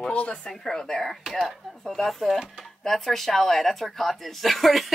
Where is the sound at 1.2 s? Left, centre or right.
Centre.